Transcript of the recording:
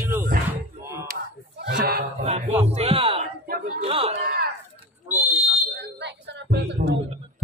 Pitu.